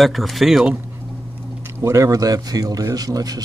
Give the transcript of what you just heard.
Vector field, whatever that field is, let's just